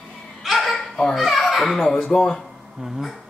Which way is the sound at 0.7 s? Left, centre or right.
Centre.